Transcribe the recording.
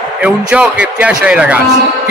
È un gioco che piace ai ragazzi.